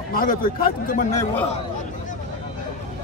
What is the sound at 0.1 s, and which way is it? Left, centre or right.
A man's voice, left.